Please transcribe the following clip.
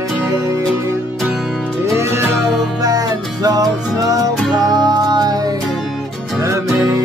You've been so, so kind to me.